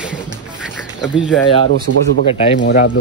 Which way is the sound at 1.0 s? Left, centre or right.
Centre.